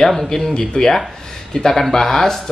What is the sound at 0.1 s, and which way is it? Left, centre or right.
Speech, centre.